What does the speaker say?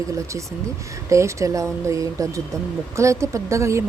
వచ్చేసింది. టేస్ట్ ఎలా ఉందో ఏంటో చూద్దాం. ముక్కలు అయితే పెద్దగా ఏం.